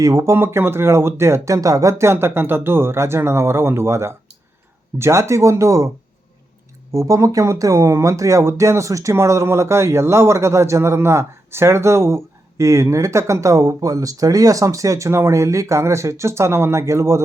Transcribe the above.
ಈ ಉಪಮುಖ್ಯಮಂತ್ರಿಗಳ ಹುದ್ದೆ ಅತ್ಯಂತ ಅಗತ್ಯ ಅಂತಕ್ಕಂಥದ್ದು ರಾಜಣ್ಣನವರ ಒಂದು ವಾದ. ಜಾತಿಗೊಂದು ಉಪಮುಖ್ಯಮಂತ್ರಿಯ ಹುದ್ದೆಯನ್ನು ಸೃಷ್ಟಿ ಮಾಡೋದ್ರ ಮೂಲಕ ಎಲ್ಲ ವರ್ಗದ ಜನರನ್ನು ಸೆಳೆದು ಈ ನಡೀತಕ್ಕಂಥ ಸ್ಥಳೀಯ ಸಂಸ್ಥೆಯ ಚುನಾವಣೆಯಲ್ಲಿ ಕಾಂಗ್ರೆಸ್ ಹೆಚ್ಚು ಸ್ಥಾನವನ್ನು ಗೆಲ್ಬೋದು.